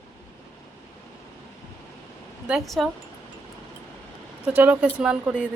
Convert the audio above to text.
দেখছো তো? চলো ওকে স্নান করিয়ে দিই।